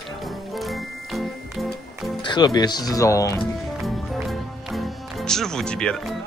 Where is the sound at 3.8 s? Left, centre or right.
Centre.